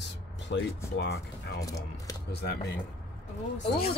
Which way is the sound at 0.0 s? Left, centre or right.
Left.